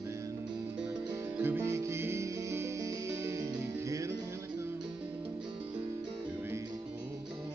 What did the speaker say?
Kubiki, kittle. Kubiki.